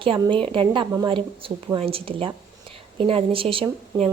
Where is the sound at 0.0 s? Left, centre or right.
Right.